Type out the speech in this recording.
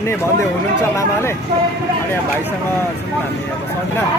भन्दै हुनुहुन्छ मामाले। अनि यहाँ भाइसँग छौँ हामी अब सन्ना।